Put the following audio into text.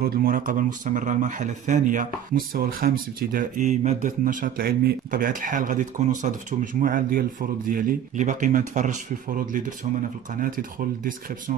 المراقبة المستمرة المرحلة الثانية، مستوى الخامس ابتدائي، مادة النشاط العلمي. بطبيعة الحال غادي تكونوا صادفتوا مجموعة ديال الفروض ديالي. اللي باقي ما تفرجش في الفروض اللي درتهم أنا في القناة يدخل ال description.